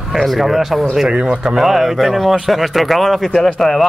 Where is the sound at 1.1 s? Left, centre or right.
Centre.